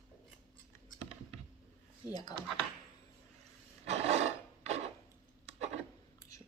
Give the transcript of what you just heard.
Yakalım.